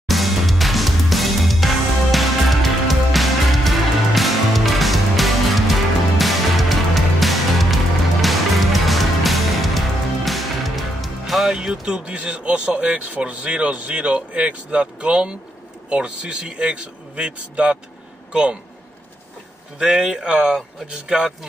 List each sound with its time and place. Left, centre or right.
0.1 s music: centre
15.9 s a man's voice: centre
19.8 s a man's voice: centre